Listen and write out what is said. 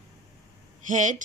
Head.